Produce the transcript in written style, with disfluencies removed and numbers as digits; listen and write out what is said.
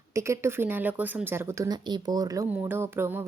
Ticket to finale కోసం జరుగుతున్న ఈ పోరులో మూడవ ప్రోమో.